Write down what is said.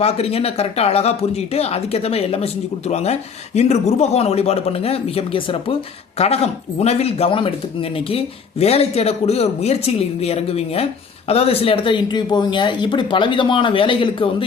பார்க்குறீங்கன்னு கரெக்டாக அழகாக புரிஞ்சுக்கிட்டு அதுக்கேற்ற மாதிரி எல்லாமே செஞ்சு கொடுத்துருவாங்க. இன்று குரு பகவான் வழிபாடு பண்ணுங்க, மிக மிக சிறப்பு. கடகம், உணவில் கவனம் எடுத்துக்கோங்க. இன்னைக்கு வேலை தேடக்கூடிய ஒரு முயற்சிகள் இன்று இறங்குவீங்க. அதாவது சில இடத்துல இன்டர்வியூ போவீங்க. இப்படி பலவிதமான வேலைகளுக்கு வந்து